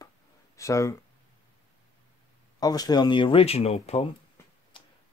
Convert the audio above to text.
So obviously on the original pump,